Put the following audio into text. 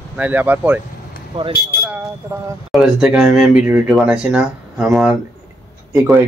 নাইলে আবার পরে। কলেজ থেকে আমি ভিডিও টিডিও বানাইছি না, আমার এই কয়েক।